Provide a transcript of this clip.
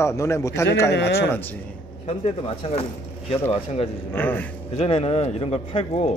너네 못하니까 아예 맞춰놨지. 현대도 마찬가지, 기아도 마찬가지지만 그전에는 이런 걸 팔고.